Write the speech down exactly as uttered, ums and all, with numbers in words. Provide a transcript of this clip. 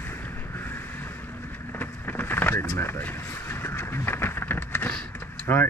Straighten the mat back. All right.